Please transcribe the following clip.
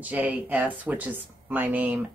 which is my name,